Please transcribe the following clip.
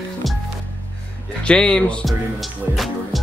James. 30 minutes later.